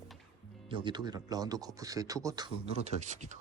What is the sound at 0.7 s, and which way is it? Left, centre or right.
Speech, centre.